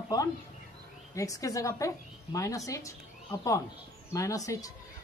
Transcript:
Upon x के जगह पे minus h upon minus h।